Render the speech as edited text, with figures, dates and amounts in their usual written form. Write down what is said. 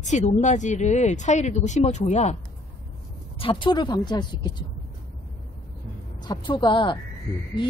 높낮이를 차이를 두고 심어줘야 잡초를 방지할 수 있겠죠. 잡초가 이